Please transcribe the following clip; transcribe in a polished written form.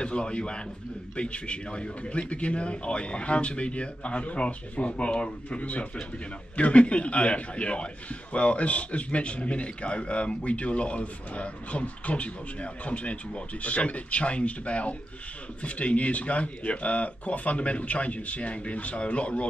Level are you at beach fishing? Are you a complete beginner? Are you intermediate? I have cast before, but I would put myself as a beginner. You're a beginner. Okay, Yeah, yeah. Right. Well, as mentioned a minute ago, we do a lot of Conti rods now, continental rods. It's something that changed about 15 years ago. Yep. Quite a fundamental change in sea angling. So a lot of rods.